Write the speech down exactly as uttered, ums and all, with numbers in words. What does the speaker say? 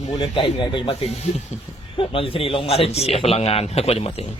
หมูเรือนไกลเหนื่อยไปมาถึง นอนอยู่ที่นี่ลงมาได้กิน เสียพลังงานกว่าจะมาถึง